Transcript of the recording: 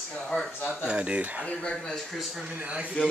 Kind of hard because I thought Yeah, dude. I didn't recognize Chris for a minute. And I could.